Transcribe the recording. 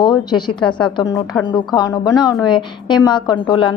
જે શીતળા સાતમનું ઠંડુ ખાવાનું બનાવવાનું હોય એમાં કંટોલાના.